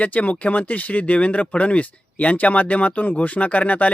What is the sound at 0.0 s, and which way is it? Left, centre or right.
Speech, left.